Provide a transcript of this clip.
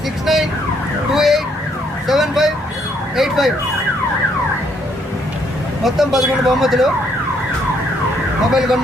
69287585. మొత్తం 11 బహుమతులు. మొబైల్.